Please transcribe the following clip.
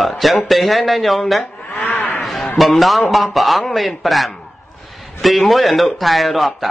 ចឹងទេហើយណាញោមណា បំណងរបស់ព្រះអង្គមាន5។ ទី1 អនុថែរាប់ត